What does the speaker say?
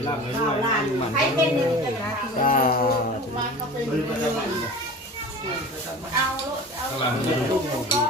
ร่ำให้รวย อายุมั่น สาธุ เอาโลด เอา